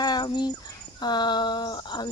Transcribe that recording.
হ্যাঁ, আমি।